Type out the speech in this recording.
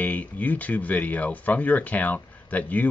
A YouTube video from your account that you